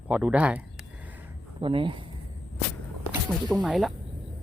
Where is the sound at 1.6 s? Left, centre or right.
Right.